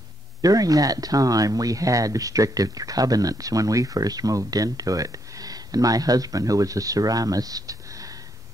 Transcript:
During that time, we had restrictive covenants when we first moved into it. And my husband, who was a ceramist,